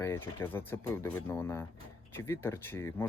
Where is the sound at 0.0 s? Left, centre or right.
Centre.